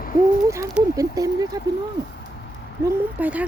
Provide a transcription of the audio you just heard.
อู้ ทางพุ้นเป็นเต็มเลยค่ะพี่น้อง ลงมุมไปทาง